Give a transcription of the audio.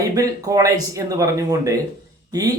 Bible college എന്ന് പറഞ്ഞുകൊണ്ട് ഈ